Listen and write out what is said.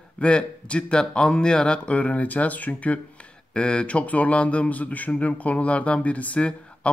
Ve cidden anlayarak öğreneceğiz. Çünkü çok zorlandığımızı düşündüğüm konulardan birisi.